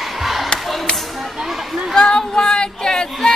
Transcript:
Go Wildcats!